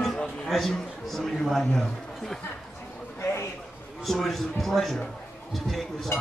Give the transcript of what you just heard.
As some of you might know. So it is a pleasure to take this